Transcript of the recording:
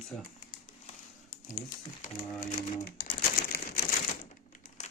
Висипаємо.